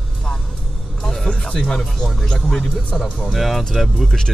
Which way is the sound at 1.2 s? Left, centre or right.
Left.